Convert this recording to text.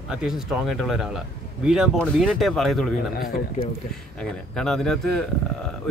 അത്യാവശ്യം സ്ട്രോങ് ആയിട്ടുള്ള ഒരാളാണ്. വീഴാൻ പോണ വീണിട്ടേ പറയത്തുള്ളൂ വീണെന്ന്. ഓക്കെ. അങ്ങനെ കാരണം അതിനകത്ത്.